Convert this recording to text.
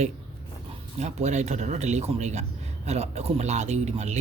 နော်ပွဲတိုင်းထွက်တယ်နော်ဒီလေးခွန် break ကအဲ့တော့အခုမလာသေးဘူး။ဒီမှာ